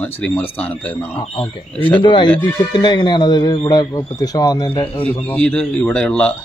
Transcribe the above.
ശ്രീമൂലസ്ഥാനത്ത് എന്നാണ്. ഓക്കെ. ഇതിന്റെ ഒരു ഐതിഹ്യത്തിന്റെ എങ്ങനെയാണ് അത് ഇവിടെ പ്രത്യക്ഷമാവുന്നതിന്റെ ഒരു സംഭവം? ഇത് ഇവിടെയുള്ള